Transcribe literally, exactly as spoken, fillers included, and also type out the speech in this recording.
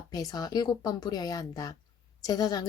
앞에서 일곱 번 뿌려야 한다. 제사장은.